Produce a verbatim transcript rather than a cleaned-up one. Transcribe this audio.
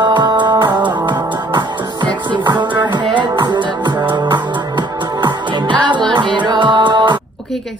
Sexy from her head to the toe. And I want it all. Okay guys.